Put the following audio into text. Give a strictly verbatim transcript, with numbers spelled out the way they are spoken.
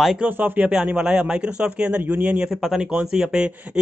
Microsoft यहाँ पे आने वाला है। माइक्रोसॉफ्ट के अंदर यूनियन या फिर पता नहीं कौन सी यहाँ पे।